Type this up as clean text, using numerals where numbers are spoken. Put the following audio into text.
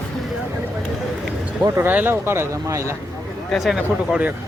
Photo राहिला हो काढायचा माईला, त्या साईडने फोटो काढू एक.